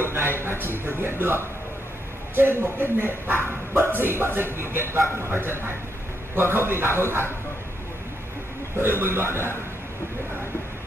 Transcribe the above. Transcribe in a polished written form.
Này nó chỉ thực hiện được trên một cái nền tảng bất di bất dịch, điều kiện và cũng phải chân thành, còn không thì là dối thật. Tôi đừng bình luận nữa.